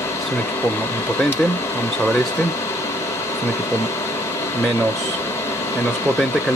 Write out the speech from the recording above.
Es un equipo muy potente. Vamos a ver este. Es un equipo menos potente que el